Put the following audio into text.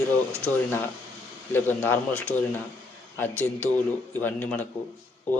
Hero స్టోరీనా లేకపోతే normal స్టోరీనా, ఆ జంతువులు ఇవన్నీ మనకు.